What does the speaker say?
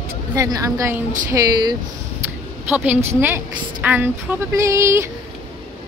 Then I'm going to pop into Next and probably